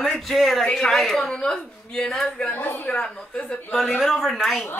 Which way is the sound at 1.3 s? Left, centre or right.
Centre.